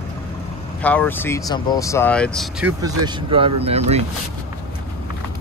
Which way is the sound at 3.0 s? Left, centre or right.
Centre.